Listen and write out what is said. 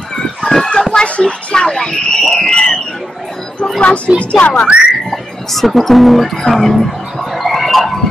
To właśnie chciałam. To właśnie chciałam. Sobie tymi łódkami.